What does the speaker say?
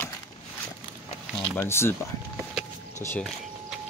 啊，门饰板这些。